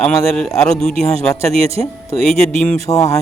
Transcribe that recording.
আমাদের আরও দুইটি হাঁস বাচ্চা দিয়েছে। তো এই যে ডিম সহ হাঁস।